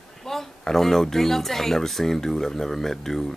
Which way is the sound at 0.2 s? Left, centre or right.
Centre.